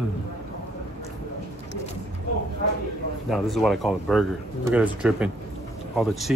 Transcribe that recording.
Now this is what I call a burger. Look at this dripping. All the cheese.